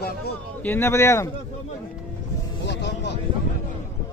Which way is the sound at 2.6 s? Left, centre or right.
Left.